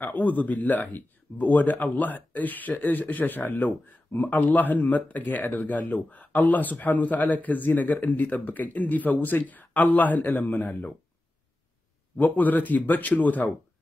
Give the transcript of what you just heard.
أعوذ بالله ወደ አላህ እሸሻለሁ፣ አላህን መጠጊያ ያደርጋለሁ። አላህ ስብሓነሁ ወተዓላ ከዚህ ነገር እንዲጠብቀኝ እንዲፈውሰኝ አላህን እለምናለሁ። ወቁድረቲ በችሎታው።